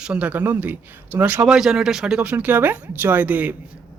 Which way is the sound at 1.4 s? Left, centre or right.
Centre.